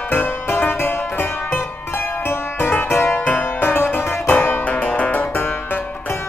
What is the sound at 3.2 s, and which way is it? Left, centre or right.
Music, left.